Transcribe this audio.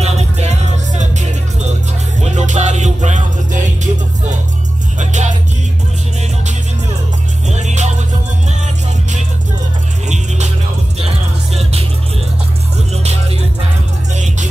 I was down, stuck in the clutch. When nobody around, 'cause they ain't give a fuck. I gotta keep pushing, ain't no giving up. Money always on my mind, trying to make a buck. And even when I was down, stuck in the clutch. With nobody around, 'cause they ain't give